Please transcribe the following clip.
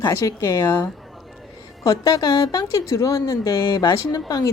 가실게요. 걷다가 빵집 들어왔는데 맛있는 빵이